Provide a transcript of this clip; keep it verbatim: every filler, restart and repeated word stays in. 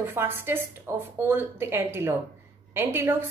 Fastest of all the antelope. Antelopes.